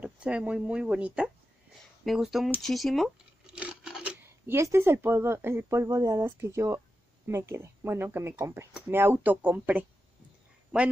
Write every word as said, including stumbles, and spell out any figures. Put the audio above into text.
Se ve muy, muy bonita. Me gustó muchísimo. Y este es el polvo, el polvo de hadas que yo me quedé. Bueno, que me compré. Me autocompré. Bueno.